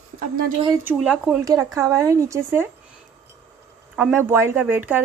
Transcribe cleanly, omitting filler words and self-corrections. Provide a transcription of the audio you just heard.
अपना जो है चूल्हा खोल के रखा हुआ है नीचे से और मैं बॉयल का वेट कर।